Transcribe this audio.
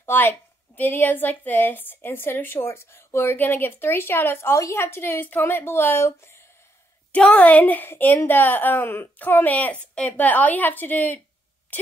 Like videos like this instead of shorts. We're going to give 3 shout outs. All you have to do is comment below, done, in the comments. But all you have to do